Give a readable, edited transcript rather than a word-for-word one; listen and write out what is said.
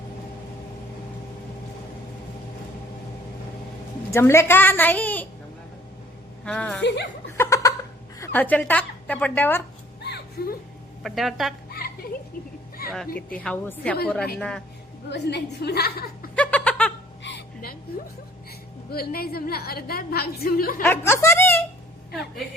जमले का नाही? हा हा, चल टाक त्या पड्ड्यावर, पड्ड्यावर टाक. वा, किती हाऊस या पोरांना. गोल नाही जमला. दाखव. गोल नाही जमला, अर्धा भाग जमला. कसं रे?